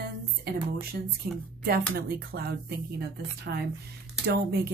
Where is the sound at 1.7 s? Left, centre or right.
Right.